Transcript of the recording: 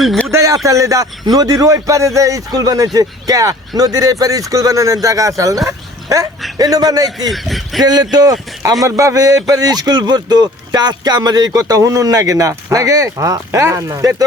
বুধাই আসালে দা নদীর ওই পারে যে স্কুল বানাইছে, কে নদীর এই পারে স্কুল বানানোর জায়গা আসাল না? হ্যাঁ, এনে বানাইছি। তাহলে তো আমার বাপে এই পারে স্কুল পড়তো, তা আজকে আমার এই কথা শুনুন নাগে না নাগে? হ্যাঁ? না, না। তে তো।